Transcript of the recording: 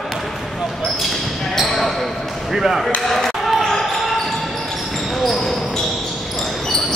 Rebound.